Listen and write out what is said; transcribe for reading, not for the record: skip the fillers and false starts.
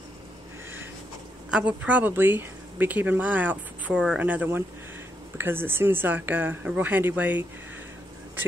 I will probably be keeping my eye out for another one because it seems like a real handy way to